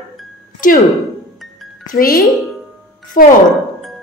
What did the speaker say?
2, 3, 4.